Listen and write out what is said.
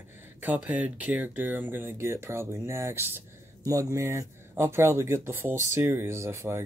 Cuphead character I'm gonna get probably next. Mugman. I'll probably get the full series if I